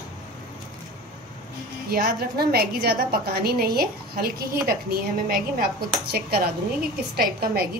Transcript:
याद रखना मैगी ज़्यादा पकानी नहीं है, हल्की ही रखनी है हमें मैगी। मैं आपको चेक करा दूंगी कि किस टाइप का मैगी।